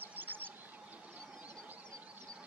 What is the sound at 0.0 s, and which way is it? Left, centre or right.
Bird, right.